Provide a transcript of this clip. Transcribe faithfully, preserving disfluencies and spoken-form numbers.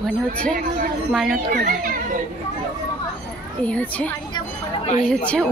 ওখানে হচ্ছে মানত করে। এই হচ্ছে এই হচ্ছে।